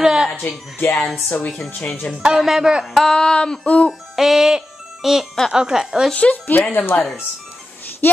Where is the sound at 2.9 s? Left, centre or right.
Centre.